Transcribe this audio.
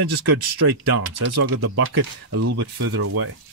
Just go straight down. So that's why I got the bucket a little bit further away.